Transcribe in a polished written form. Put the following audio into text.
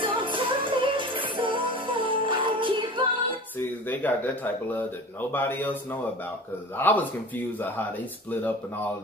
See, they got that type of love that nobody else know about. Because I was confused at how they split up and all.